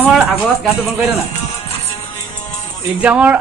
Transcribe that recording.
আগত গানটো বন্ধ কৰি দে না। এক্সামৰ।